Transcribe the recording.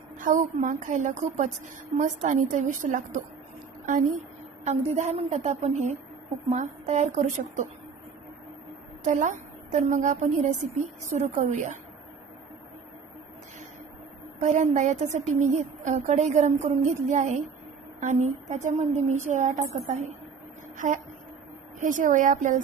हा उपमा खायला खूपच मस्त आणि चविष्ट लागतो आणि अगदी 10 मिनिटात आपण हे उपमा तयार करू शकतो. चला तर मग आपण ही रेसिपी सुरू करूया. पहिल्यांदा याच्यासाठी मी कढई गरम करून घेतली आहे आणि त्याच्यामध्ये मी शेवया टाकत आहे. हे शेवया आपल्याला.